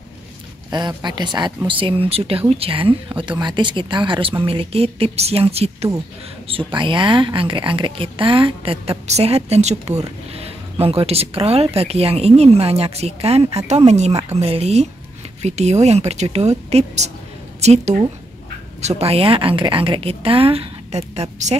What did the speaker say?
Pada saat musim sudah hujan, otomatis kita harus memiliki tips yang jitu supaya anggrek-anggrek kita tetap sehat dan subur. Monggo di scroll bagi yang ingin menyaksikan atau menyimak kembali video yang berjudul tips jitu supaya anggrek-anggrek kita tetap sehat.